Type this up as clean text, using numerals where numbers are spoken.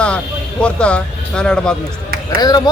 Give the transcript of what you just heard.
ಕೋರ್ತಾ ನಾನು ಎರಡು ಮಾತು ಮುಗಿಸ್ತೇನೆ.